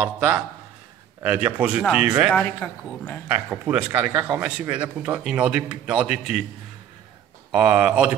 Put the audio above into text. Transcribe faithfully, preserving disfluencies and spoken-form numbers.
Eh, diapositive. No, scarica come. Ecco, pure scarica come, si vede appunto in O D P, O D T, uh, O D.